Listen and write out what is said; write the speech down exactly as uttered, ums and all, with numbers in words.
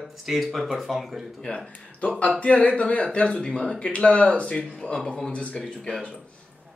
Stage પર perform કર્યું હતું. Yeah. તો અત્યારે તમે અત્યાર સુધીમાં કેટલા સ્ટેજ પરફોર્મન્સીસ કરી ચૂક્યા છો?